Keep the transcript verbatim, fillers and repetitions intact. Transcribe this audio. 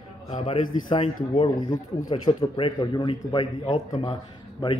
Uh, but it's designed to work with UltraShutter projector. You don't need to buy the Optoma, but